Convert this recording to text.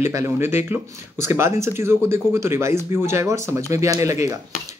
पहले उन्हें देख लो, उसके बाद इन सब चीज़ों को देखोगे तो रिवाइज भी हो जाएगा और समझ में भी आने लगेगा।